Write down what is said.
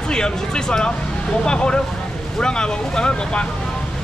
水啊，毋是水雪哦，500块了，有人爱无？500块500。